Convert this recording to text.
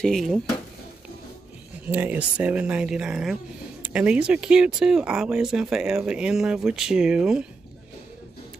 That is $7.99. And these are cute too. Always and forever in love with you.